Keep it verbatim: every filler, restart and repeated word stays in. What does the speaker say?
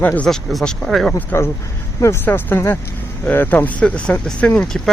Знаю, зашквари, я вам скажу. Ну і все остальне, е, там си- си- синенький.